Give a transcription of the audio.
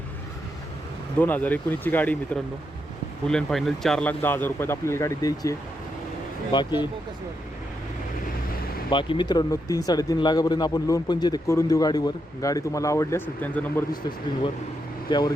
2019ची गाडी मित्रांनो, फुल and final 4,10,000 रुपयात आपल्याला गाडी द्यायची आहे. बाकी मित्रांनो, 3-3.5 लाखापर्यंत आपण लोन पण जे ते करून देऊ गाडीवर. गाडी तुम्हाला आवडली असेल, त्यांचा नंबर दिसतो स्क्रीनवर, त्यावर.